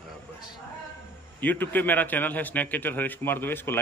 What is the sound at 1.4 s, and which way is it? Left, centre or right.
A man's voice, centre.